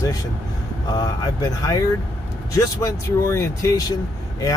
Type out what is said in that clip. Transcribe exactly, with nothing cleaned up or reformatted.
Position. Uh, I've been hired, just went through orientation, and